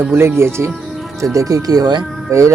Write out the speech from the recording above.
ভুলে গিয়েছি। তো দেখি কি হয়। এই।